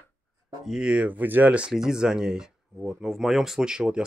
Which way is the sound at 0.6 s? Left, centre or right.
Centre.